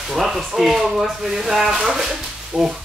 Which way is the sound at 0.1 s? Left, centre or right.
Centre.